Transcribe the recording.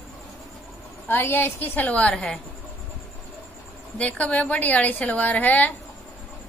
और यह इसकी सलवार है, देखो बे, बढ़िया वाली सलवार है।